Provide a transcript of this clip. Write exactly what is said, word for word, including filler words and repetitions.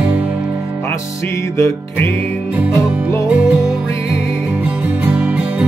I see the King of Glory.